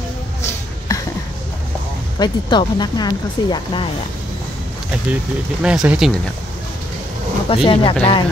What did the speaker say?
ไปติดต่อพนักงานเขาสิอยากได้อะ แม่ซื้อให้จริงเหรอเนี่ย แล้วก็แซมอยากได้